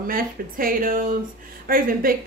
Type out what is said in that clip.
Mashed potatoes, or even baked.